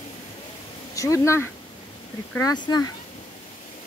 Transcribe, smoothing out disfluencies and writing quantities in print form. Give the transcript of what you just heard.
Чудно, прекрасно.